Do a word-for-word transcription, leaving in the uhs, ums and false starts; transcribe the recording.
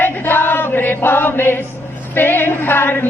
Dobry pomysł w tym.